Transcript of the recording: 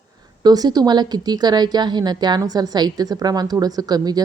डोसे तुम्हाला किती करायचे आहे ना त्यानुसार साहित्याचं प्रमाण थोडंसं कमी जास्त.